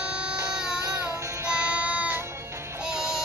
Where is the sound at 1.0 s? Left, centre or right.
Right.